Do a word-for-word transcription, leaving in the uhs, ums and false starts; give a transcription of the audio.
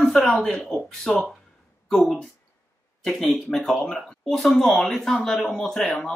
För all del också god teknik med kameran. Och som vanligt handlar det om att träna.